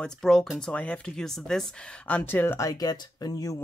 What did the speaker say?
It's broken, so I have to use this until I get a new one.